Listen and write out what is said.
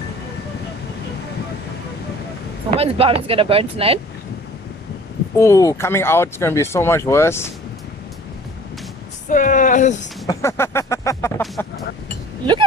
Someone's bum is gonna burn tonight. Ooh, coming out is gonna be so much worse. Sis. Look.